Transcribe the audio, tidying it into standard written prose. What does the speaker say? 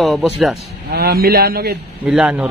Boss Jazz? Milano Red. Milano.